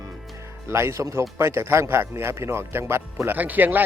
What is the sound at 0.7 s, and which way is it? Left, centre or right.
Speech, right.